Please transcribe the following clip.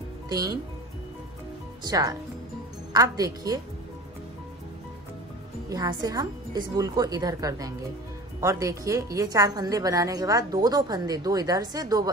3, 4। अब देखिए यहाँ से हम इस वूल को इधर कर देंगे और देखिए ये 4 फंदे बनाने के बाद दो दो फंदे, दो इधर से दो।